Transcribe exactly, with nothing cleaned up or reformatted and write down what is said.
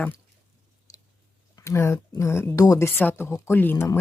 до десятого коліна. Ми